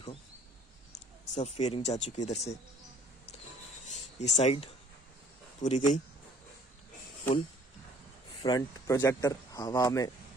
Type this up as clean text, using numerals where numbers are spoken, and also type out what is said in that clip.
देखो सब फेयरिंग जा चुकी है इधर से, ये साइड पूरी गई, full front projector हवा में।